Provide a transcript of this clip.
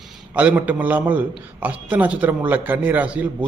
அது மட்டுமல்லாமல் அஸ்த நட்சத்திரம் உள்ள கன்னி ராசியில்.